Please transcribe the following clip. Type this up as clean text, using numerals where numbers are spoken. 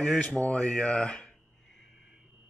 I use my